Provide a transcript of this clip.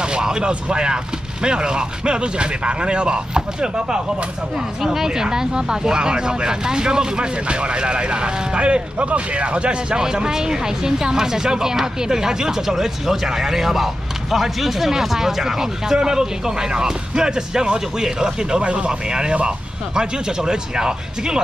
我150块啊，没有了吼，没有都是来卖房按呢，好无？我这两包100块，无要送我。应该简单说，保全跟说简单说。你敢无卖钱来哦，来来来来来，来，我讲一下啦，我这是啥我啥物钱？海鲜叫卖的时间会变比较少。对，海椒食食落钱好食来按呢，好无？啊，海椒食食落钱好食啦吼，这个莫阁加讲来啦吼。你来食时间我就几个，落紧落莫阁大平按呢，好无？海椒食食落钱啦吼，一斤。